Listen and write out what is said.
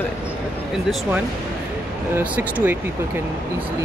In this one, 6 to 8 people can easily.